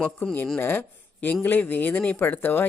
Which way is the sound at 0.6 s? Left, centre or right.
Left.